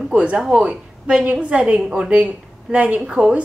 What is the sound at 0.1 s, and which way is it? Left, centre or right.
Speech, right.